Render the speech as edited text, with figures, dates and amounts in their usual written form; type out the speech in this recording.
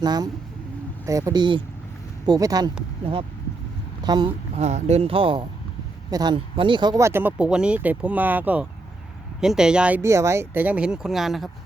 น้ำ แต่พอดี ปลูกไม่ทันนะครับ ทำเดินท่อ ไม่ทัน วันนี้เขาก็ว่าจะมาปลูกวันนี้ แต่ผมมาก็ เห็นแต่ยายเบี้ยไว้ แต่ยังไม่เห็นคนงานนะครับ